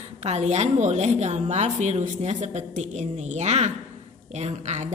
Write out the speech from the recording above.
Kalian boleh gambar virusnya seperti ini ya. Yang ada.